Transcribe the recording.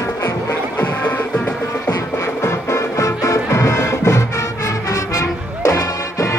(no speech)